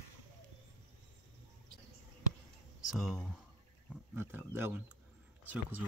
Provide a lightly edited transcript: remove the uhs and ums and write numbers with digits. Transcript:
So, not that one. Circles.